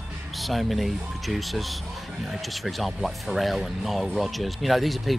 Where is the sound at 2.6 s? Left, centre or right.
Centre.